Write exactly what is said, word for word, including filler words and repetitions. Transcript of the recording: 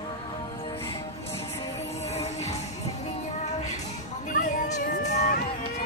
Fading in, fading out, on the edge of paradise.